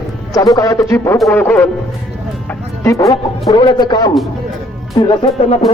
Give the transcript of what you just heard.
चालू काळात त्याची भूक ओळखून ती भूक पुरवण्याचं काम, ती रसद त्यांना.